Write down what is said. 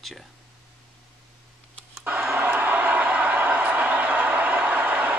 You.